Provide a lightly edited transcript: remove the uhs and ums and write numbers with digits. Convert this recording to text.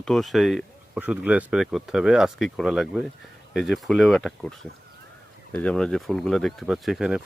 তো সেই ওষুধগুলো স্প্রে করতে হবে, আজকেই করা লাগবে। এই যে ফুলেও অ্যাটাক করছে, এই যে আমরা যে ফুলগুলো দেখতে পাচ্ছি এখানে।